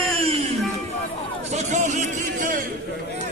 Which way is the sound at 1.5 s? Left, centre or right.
Right.